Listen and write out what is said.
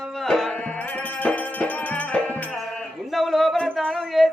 గుండం లోపల దానం.